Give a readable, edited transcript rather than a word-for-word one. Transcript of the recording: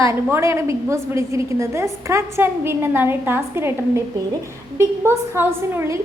അനുമോളെയാണ് big boss വിളിച്ചിരിക്കുന്നത്. Scratch and win എന്നാണ് task ലെറ്ററിന്റെ പേര്. Big boss ഹൗസിനുള്ളിൽ.